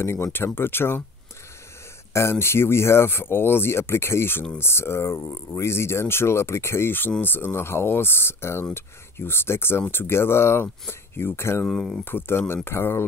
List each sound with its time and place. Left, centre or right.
0.0 s speech: left
2.1 s speech: left
11.6 s speech: centre
12.0 s speech: left